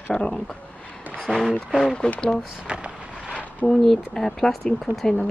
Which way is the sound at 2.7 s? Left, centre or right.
Right.